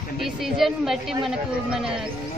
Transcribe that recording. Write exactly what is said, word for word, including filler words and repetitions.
ఈ సీజన్ బట్టి మనకు మన.